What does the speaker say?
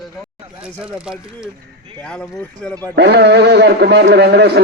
పల్లి గారి కుమారులు వెంకటేశ్వర.